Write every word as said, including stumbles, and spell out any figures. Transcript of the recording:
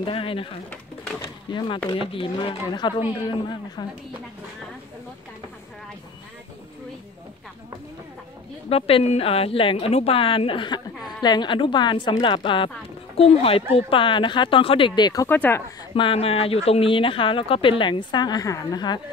ได้นะคะ เนี่ยมาตรงนี้ดีมากเลยนะคะ ร่มรื่นมากนะคะ ดีนะคะจะลดการพังทลายของหน้าดินช่วยกับ เราเป็นแหล่งอนุบาล แหล่งอนุบาลสำหรับ กุ้งหอยปูปลานะคะ ตอนเขาเด็กๆเขาก็จะมามาอยู่ตรงนี้นะคะ แล้วก็เป็นแหล่งสร้างอาหารนะคะ